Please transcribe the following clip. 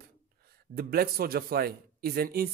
The black soldier fly is an insect.